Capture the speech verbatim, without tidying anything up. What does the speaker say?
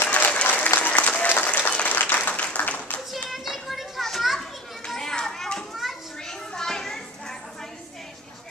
Is Andy going to come up and give us a poem? Three spiders back behind the stage. Get your